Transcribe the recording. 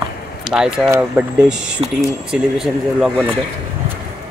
बायचा बड्डे shooting सेलिब्रेशनचा blog बनवतो.